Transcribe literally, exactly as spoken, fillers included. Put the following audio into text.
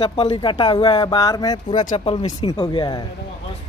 चप्पल इकट्ठा हुआ है बाहर में, पूरा चप्पल मिसिंग हो गया है।